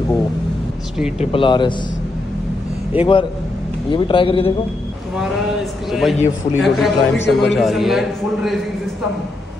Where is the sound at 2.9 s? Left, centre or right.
Centre.